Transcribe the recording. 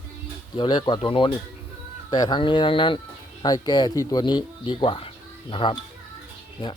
เกลียวเล็กกว่าตัวโน้นอีก แต่ทั้งนี้ทั้งนั้นให้แก้ที่ตัวนี้ดีกว่านะครับ เนี่ย